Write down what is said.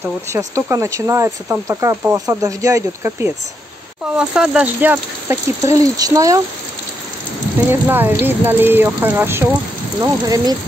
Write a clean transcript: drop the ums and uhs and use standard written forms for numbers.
Вот сейчас только начинается, там такая полоса дождя идет, капец. Полоса дождя таки приличная. Я не знаю, видно ли ее хорошо, но гремит.